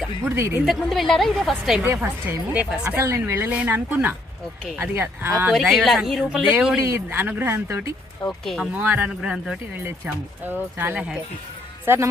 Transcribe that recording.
ఇప్పుడు తీరింది. ఇంతకు ముందు వెళ్ళారా? ఇదే ఫస్ట్ టైం? ఇదే ఫస్ట్ టైం. ఇదే ఫస్ట్. అసలు నేను వెళ్ళలేను అనుకున్నా. అది ఆ కోరిక ఇలా ఈ రూపంలో దేవుడి అనుగ్రహంతో, అమ్మవారి అనుగ్రహంతో వెళ్ళొచ్చాము. చాలా హ్యాపీ. సార్.